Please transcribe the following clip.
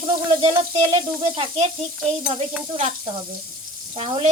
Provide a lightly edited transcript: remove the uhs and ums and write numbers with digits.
টুকরোগুলো যেন তেলে ডুবে থাকে, ঠিক এইভাবে কিন্তু রাখতে হবে, তাহলে।